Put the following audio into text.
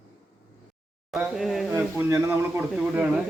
കുഞ്ഞിനെ നമ്മൾ കൊടുത്തു വിടുകയാണ്.